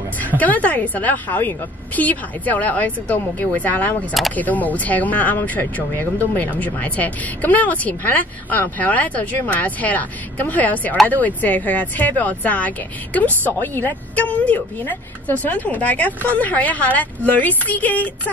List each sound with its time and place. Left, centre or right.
0.4 s speech: centre